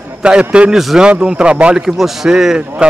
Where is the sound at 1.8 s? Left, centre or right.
Centre.